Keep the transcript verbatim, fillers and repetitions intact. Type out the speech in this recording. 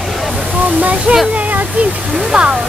我们现在要进城堡。